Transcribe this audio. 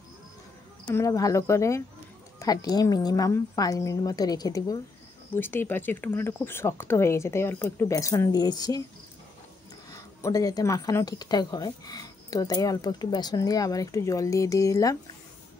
আমরা ভালো করে ফাটিয়ে মিনিমাম 5 মিনিট মতো রেখে দেবো। বুঝতেই পারছি একটু মনে খুব শক্ত হয়ে গেছে, তাই অল্প একটু বেসন দিয়েছি, ওটা যাতে মাখানো ঠিকঠাক হয়। তো তাই অল্প একটু বেসন দিয়ে আবার একটু জল দিয়ে দিলাম।